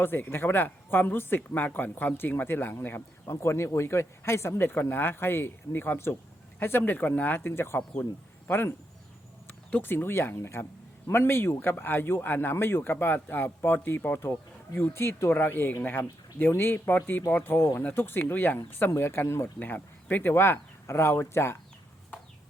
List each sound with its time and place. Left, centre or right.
0.0 s speech: left
3.2 s speech: left
9.8 s speech: left
19.5 s speech: left